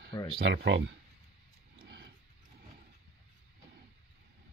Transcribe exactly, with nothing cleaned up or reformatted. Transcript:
Right. It's not a problem.